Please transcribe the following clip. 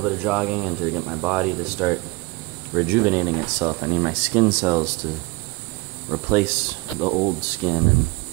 Bit of jogging and to get my body to start rejuvenating itself. I need my skin cells to replace the old skin and